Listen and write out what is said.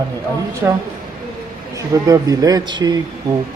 Aici și vă dă bilet și cu.